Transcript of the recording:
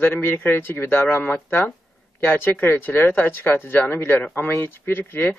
Bir kraliçe gibi davranmaktan gerçek kraliçelere taç çıkartacağını biliyorum. Ama hiçbiri.